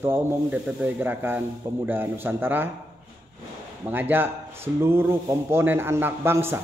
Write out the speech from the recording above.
Ketua Umum DPP Gerakan Pemuda Nusantara mengajak seluruh komponen anak bangsa.